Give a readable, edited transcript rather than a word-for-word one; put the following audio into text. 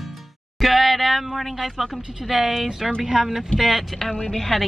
Good morning, guys. Welcome to today. Storm be having a fit and we be heading